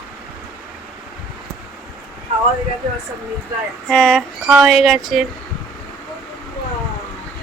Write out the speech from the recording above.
খাওয়া হয়ে গেছে, এবার সব নিদ্রায়। হ্যাঁ, খাওয়া হয়ে গেছে।